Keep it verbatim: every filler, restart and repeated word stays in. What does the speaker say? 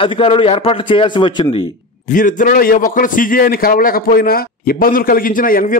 అధికారులు ఏర్పాట్లు చేయాల్సి వచ్చింది. వీరిద్దరిలో ఏ ఒక్కరు సీజేఐని కలవలేకపోయినా ఇబ్బందులు కలిగించిన ఎన్వి.